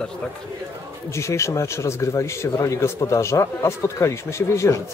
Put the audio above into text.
Tak? Dzisiejszy mecz rozgrywaliście w roli gospodarza, a spotkaliśmy się w Jezierzycy.